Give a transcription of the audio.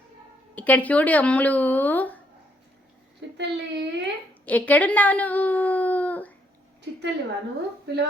ఇక్కడ చూడు అమ్ములు. చిత్తల్లి. ఎక్కడున్నావు నువ్వు? చిత్తల్లివా నువ్వు? పిలవ.